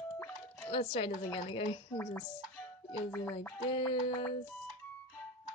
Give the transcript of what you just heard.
Let's try this again, okay? Just use it like this.